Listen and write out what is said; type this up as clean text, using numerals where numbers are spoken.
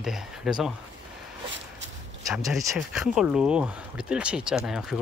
돼. 그래서 잠자리채 큰 걸로 우리 뜰채 있잖아요. 그걸.